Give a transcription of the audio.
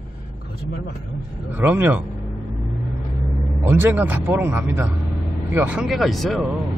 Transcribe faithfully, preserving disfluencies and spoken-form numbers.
거짓말만 안 하면 돼요. 그럼요. 언젠간 다 뽀록 납니다. 그게 한계가 있어요.